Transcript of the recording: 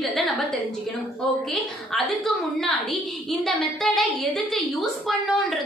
நம்ம தெரிஞ்சுக்கணும். ஓகே, அதுக்கு முன்னாடி இந்த மெத்தடை எதுக்கு யூஸ் பண்ணோன்றத.